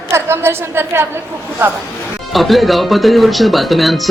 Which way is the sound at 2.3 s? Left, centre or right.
Centre.